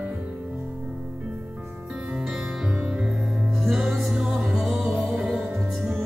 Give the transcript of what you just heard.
There's no hope.